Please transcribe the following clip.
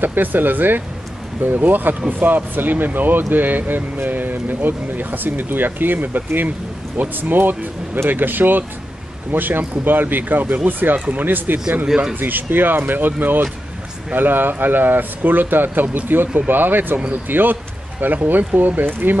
הפסל הזה, ברוח התקופה הפסלים הם מאוד יחסית מדויקים, מבטאים עוצמות ורגשות, כמו שהיה מקובל בעיקר ברוסיה הקומוניסטית, כן, זה השפיע מאוד מאוד על האסכולות התרבותיות פה בארץ, האומנותיות, ואנחנו רואים פה עם